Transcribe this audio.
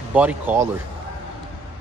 Body Color.